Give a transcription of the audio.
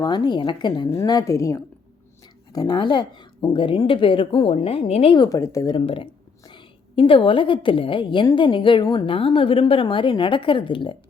எனக்கு நன்னா தெரியும். அதனால் உங்கள் ரெண்டு பேருக்கும் ஒன்றை நினைவுபடுத்த விரும்புகிறேன். இந்த உலகத்தில் எந்த நிகழ்வும் நாம் விரும்புகிற மாதிரி நடக்கிறதில்ல.